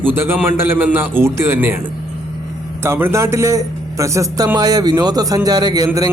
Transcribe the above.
ഉദഗമണ്ഡലമെന്ന ഊട്ടി തന്നെയാണ്. തമിഴ്നാട്ടിലെ പ്രശസ്തമായ വിനോദസഞ്ചാര കേന്ദ്രങ്ങൾ.